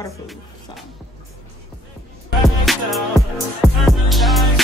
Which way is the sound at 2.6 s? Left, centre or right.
Centre.